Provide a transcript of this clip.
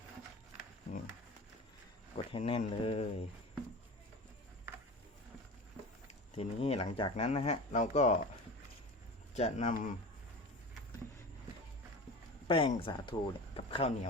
กดให้แน่นเลย ทีนี้หลังจากนั้นนะฮะเราก็ จะนำ แป้งสาโทเนี่ยกับข้าวเหนียว